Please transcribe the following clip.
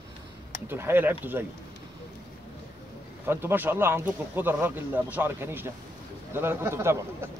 انتوا الحقيقة لعبتوا زيه، فانتوا ما شاء الله عندكم القدرة. الراجل أبو شعر كنيش ده اللي أنا كنت متابعه.